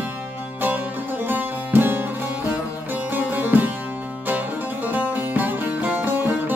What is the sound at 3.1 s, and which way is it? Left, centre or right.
Music, right.